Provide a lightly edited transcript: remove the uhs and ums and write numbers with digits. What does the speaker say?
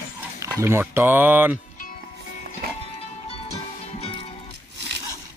ଖାଲି ମଟନ୍।